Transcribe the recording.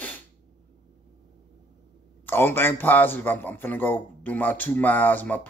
Only thing positive, I'm finna go do my 2 miles, my